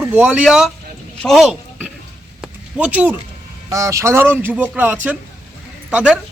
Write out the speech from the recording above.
বোয়ালিয়া সহ প্রচুর সাধারণ যুবকরা আছেন, তাদের।